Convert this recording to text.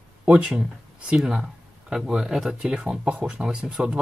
Очень сильно как бы этот телефон похож на 820.